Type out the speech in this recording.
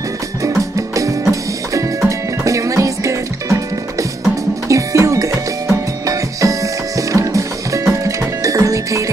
When your money's good, you feel good. Early payday.